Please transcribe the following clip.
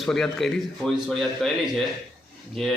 ફરિયાદ કરી છે? પોલીસ ફરિયાદ કરેલી છે જે.